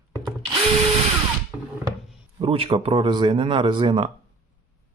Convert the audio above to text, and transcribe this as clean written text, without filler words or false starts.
Ручка прорезинена, резина.